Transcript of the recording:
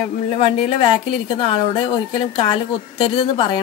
വണ്ടിയിലെ ബാക്കിലിരിക്കുന്ന ആളോട് ഒരിക്കലും കാല് കുത്തരുതെന്ന് പറയണം.